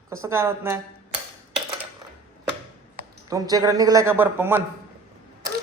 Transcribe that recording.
कसं काय होत नाही? तुमच्या इकडे निघलाय का बर्फ मन?